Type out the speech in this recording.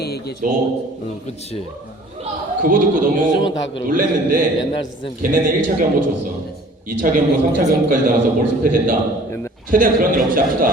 너 응, 그치. 그거 듣고 너무 요즘은 다 그러고 놀랬는데 옛날 선생님. 걔네는 1차 경고 줬어. 2차 경고, 3차 경고까지 나가서 몰수패 된다. 최대한 그런 일 없이 합시다.